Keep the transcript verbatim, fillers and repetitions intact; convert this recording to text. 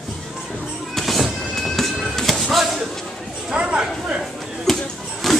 Termite, come here.